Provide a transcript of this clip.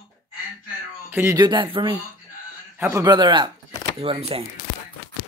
Can you do that for me? Help a brother out, is what I'm saying.